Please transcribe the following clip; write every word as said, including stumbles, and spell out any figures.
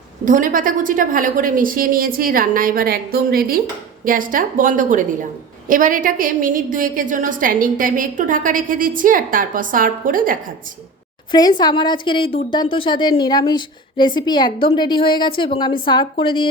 ধনে পাতা কুচিটা ভালো করে মিশিয়ে নিয়েছি। রান্না এবার একদম রেডি। গ্যাসটা বন্ধ করে দিলাম। এবার এটাকে মিনিট দুয়েকের জন্য স্ট্যান্ডিং টাইমে একটু ঢাকা রেখে দিচ্ছি আর তারপর সার্ভ করে দেখাচ্ছি। ফ্রেন্ডস, আমার আজকের এই দুর্দান্ত স্বাদের নিরামিষ রেসিপি একদম রেডি হয়ে গেছে এবং আমি সার্ভ করে দিয়ে।